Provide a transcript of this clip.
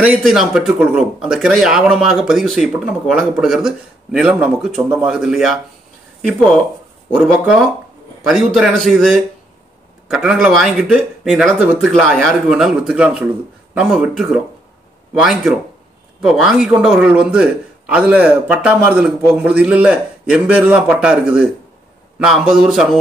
கிரயத்தை நாம் பெற்றுக்கொள்கிறோம். அந்த கிரைய ஆவணமாக பதிவு செய்யப்பட்டு நமக்கு வழங்கப்படுகிறது. நிலம் நமக்கு சொந்தமாகுது இல்லையா? இப்போ ஒரு பக்கம் பதிவுத்துறை என்ன செய்யுது? கட்டணங்களை வாங்கிக்கிட்டு நீ நிலத்தை விற்றுக்கலாம், யாருக்கு வேணாலும் விற்றுக்கலாம்னு சொல்லுது. நம்ம விற்றுக்கிறோம், வாங்கிக்கிறோம். இப்போ வாங்கி கொண்டவர்கள் வந்து அதில் பட்டா மாறுதலுக்கு போகும்பொழுது, இல்லை இல்லை என் பேர் தான் பட்டா இருக்குது, நான் 50 வருஷம்.